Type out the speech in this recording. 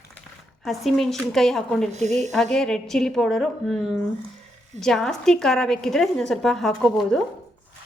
ಹಸಿಮೆಣ್ಸಿನ್ಕಾಯಿ ಹಾಕ್ಕೊಂಡಿರ್ತೀವಿ. ಹಾಗೆ red chilli powder, ಜಾಸ್ತಿ ಖಾರ ಬೇಕಿದ್ದರೆ ಇನ್ನೊಂದು ಸ್ವಲ್ಪ ಹಾಕ್ಕೋಬೋದು.